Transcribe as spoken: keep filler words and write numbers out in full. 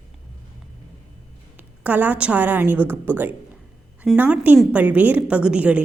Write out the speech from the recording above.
கலாச்சார அணிவகுப்புகள். நாட்டின் பல்வேறு பகுதிகளில்.